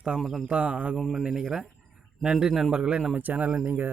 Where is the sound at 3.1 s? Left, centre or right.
Right.